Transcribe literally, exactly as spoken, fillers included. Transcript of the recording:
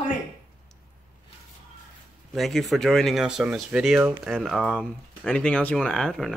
Come here. Thank you for joining us on this video, and um, anything else you wanna add or no?